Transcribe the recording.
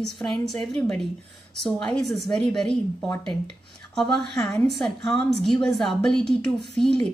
Friends, everybody. So eyes is very, very important. Our hands and arms give us the ability to feel it.